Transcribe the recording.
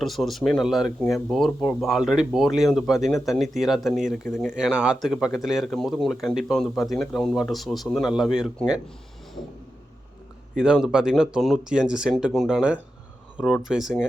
சோர்ஸுமே நல்லா இருக்குங்க. ஆல்ரெடி போர்லேயே வந்து பார்த்திங்கன்னா தண்ணி தீரா தண்ணி இருக்குதுங்க. ஏன்னா ஆற்றுக்கு பக்கத்துலேயே இருக்கும் போது உங்களுக்கு கண்டிப்பாக வந்து பார்த்திங்கன்னா ground water source வந்து நல்லாவே இருக்குங்க. இதான் வந்து பார்த்திங்கன்னா 95 சென்ட்டுக்கு உண்டான ரோட் ஃபேஸுங்க.